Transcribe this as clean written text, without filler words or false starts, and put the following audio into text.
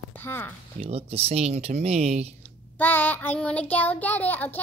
Pack. You look the same to me. But I'm going to go get it, okay?